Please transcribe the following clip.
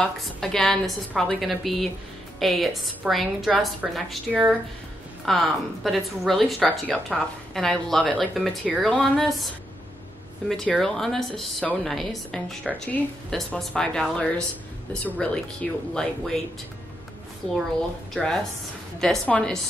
Again, this is probably gonna be a spring dress for next year, but it's really stretchy up top and I love it. Like the material on this is so nice and stretchy. This was $5. This really cute lightweight floral dress. This one is